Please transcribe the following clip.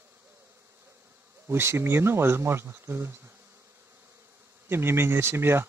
У семьи, ну, возможно, кто его знает. Тем не менее, семья.